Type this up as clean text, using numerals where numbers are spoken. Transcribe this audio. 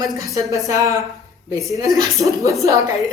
घासत बसा, बेसिनच घासत बसा, काही.